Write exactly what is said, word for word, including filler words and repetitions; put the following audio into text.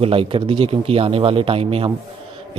को लाइक कर दीजिए, क्योंकि आने वाले टाइम में हम।